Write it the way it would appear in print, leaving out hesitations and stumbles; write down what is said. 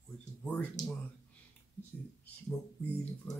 Was the worst one. He said, smoke weed in front.